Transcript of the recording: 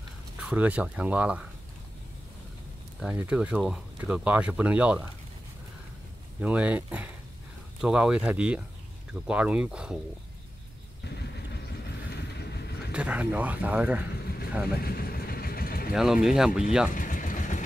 出这个小甜瓜了，但是这个时候这个瓜是不能要的，因为坐瓜位太低，这个瓜容易苦。这边的苗咋回事？看到没？两垄明显不一样。